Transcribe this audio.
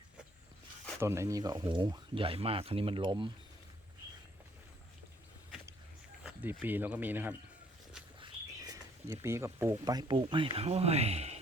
ต้นไอ้นี้ก็โอ้โหใหญ่มากคันนี้มันล้ม ดีปีเราก็มีนะครับ ดีปีก็ปลูกไปปลูกไม่โอ้ย